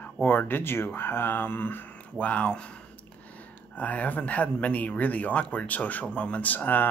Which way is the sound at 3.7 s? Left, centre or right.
Left.